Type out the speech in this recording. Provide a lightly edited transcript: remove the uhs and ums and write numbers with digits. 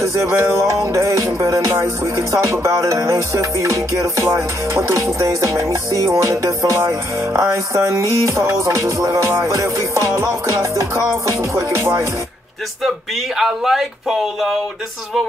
Cause it been long days and better nights. We could talk about it, it ain't shit for you to get a flight. Went through some things that made me see you in a different light. I ain't stunning these hoes, I'm just living life. But if we fall off, could I still call for some quick advice? This the beat I like, Polo. This is what